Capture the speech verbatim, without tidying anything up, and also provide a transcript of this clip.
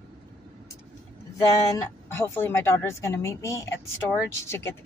Then hopefully my daughter's gonna meet me at storage to get the